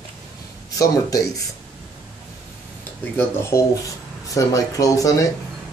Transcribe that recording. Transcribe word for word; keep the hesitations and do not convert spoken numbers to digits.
Summer Days. They got the holes semi-closed on it.